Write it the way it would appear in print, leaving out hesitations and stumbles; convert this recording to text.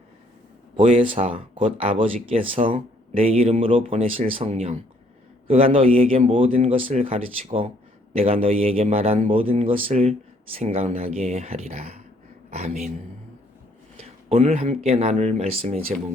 보혜사 곧 아버지께서 내 이름으로 보내실 성령, 그가 너희에게 모든 것을 가르치고 내가 너희에게 말한 모든 것을 생각나게 하리라. 아멘. 오늘 함께 나눌 말씀의 제목.